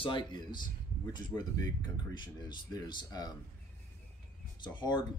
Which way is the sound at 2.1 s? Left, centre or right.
Left.